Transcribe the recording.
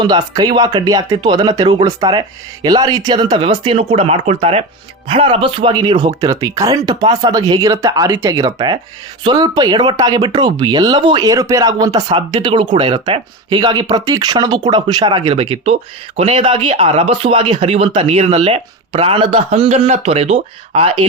ಒಂದು ಆ sky walk ಅಡ್ಡಿ ಆಗ್ತಿತ್ತು, ಅದನ್ನು ತೆರವುಗೊಳಿಸ್ತಾರೆ. ಎಲ್ಲ ರೀತಿಯಾದಂಥ ವ್ಯವಸ್ಥೆಯನ್ನು ಕೂಡ ಮಾಡ್ಕೊಳ್ತಾರೆ. ಬಹಳ ರಭಸವಾಗಿ ನೀರು ಹೋಗ್ತಿರುತ್ತೆ. ಕರೆಂಟ್ ಪಾಸ್ ಆದಾಗ ಹೇಗಿರುತ್ತೆ ಆ ರೀತಿಯಾಗಿರುತ್ತೆ. ಸ್ವಲ್ಪ ಎಡವಟ್ಟಾಗಿ ಬಿಟ್ಟರು ಎಲ್ಲವೂ ಏರುಪೇರಾಗುವಂಥ ಸಾಧ್ಯತೆಗಳು ಕೂಡ ಇರುತ್ತೆ. ಹೀಗಾಗಿ ಪ್ರತಿ ಕ್ಷಣವೂ ಕೂಡ ಹುಷಾರಾಗಿರಬೇಕಿತ್ತು. ಕೊನೆಯದಾಗಿ ಆ ರಭಸವಾಗಿ ಹರಿಯುವಂಥ ನೀರಿನಲ್ಲೇ ಪ್ರಾಣದ ಹಂಗನ್ನ ತೊರೆದು ಆ.